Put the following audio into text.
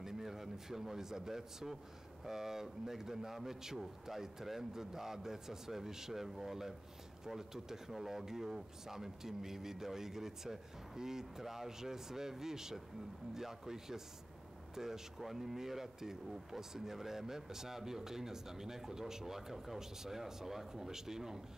Animirani filmovi za decu negde nameću taj trend da deca sve više vole tu tehnologiju, samim tim i video igrice, i traže sve više. Jako ih je teško animirati u poslednje vreme. Da sam ja bio klinac, da mi neko došao ovakav kao što sam ja, sa ovakvom veštinom.